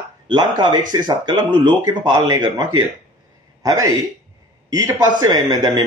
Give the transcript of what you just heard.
ලංකාව එක්සේසත් කරලා මුළු ලෝකෙම පාලනය කරනවා කියලා. හැබැයි ඊට පස්සේ මේ දැන්.